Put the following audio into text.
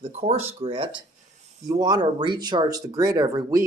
The coarse grit, you want to recharge the grit every week.